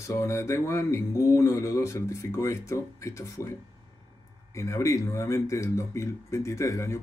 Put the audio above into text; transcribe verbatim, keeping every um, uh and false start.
Zona de Taiwán, ninguno de los dos certificó esto. Esto fue en abril nuevamente del dos mil veintitrés, del año.